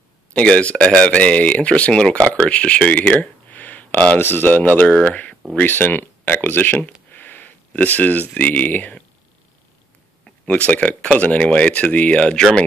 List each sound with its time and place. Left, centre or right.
0.3 s speech: left
3.0 s a sound: left
4.2 s speech: left
4.9 s speech: left
5.7 s speech: left
10.7 s speech: left
12.4 s speech: centre